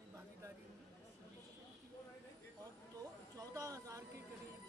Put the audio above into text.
भागीदारी सुनिश्चित की और तो 14,000 के करीब।